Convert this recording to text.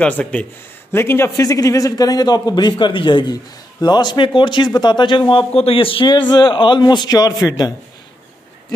कर सकते, लेकिन जब फिजिकली विजिट करेंगे तो आपको ब्रीफ कर दी जाएगी। लास्ट में एक और चीज़ बताता चलूँ आपको, तो ये stairs almost 4 feet हैं।